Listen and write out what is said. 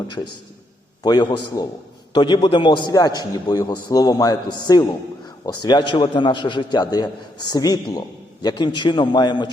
Чисті по Його Слову. Тоді будемо освячені, бо Його Слово має ту силу освячувати наше життя, дає світло, яким чином маємо.